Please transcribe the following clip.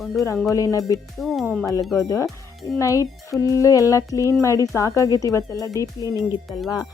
ರಂಗೋಲಿನ ಬಿಟ್ಟು ಮಲಗೋದು. Night full ಎಲ್ಲ clean ಮಾಡಿ ಸಾಕಾಗಿತ್ತು. ಇವತ್ತೆಲ್ಲ ಡೀಪ್ ಕ್ಲೀನಿಂಗ್ ಇತ್ತಲ್ವ.